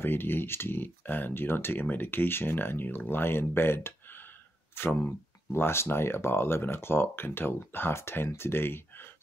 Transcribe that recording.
ADHD and you don't take your medication and you lie in bed from last night about 11 o'clock until 10:30 today.